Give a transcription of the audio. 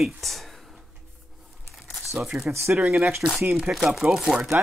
So if you're considering an extra team pickup, go for it.